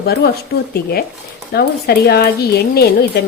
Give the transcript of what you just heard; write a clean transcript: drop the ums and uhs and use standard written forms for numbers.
ಬರುವಷ್ಟು ಹೊತ್ತಿಗೆ ನಾವು ಸರಿಯಾಗಿ ಎಣ್ಣೆಯನ್ನು ಇದರ.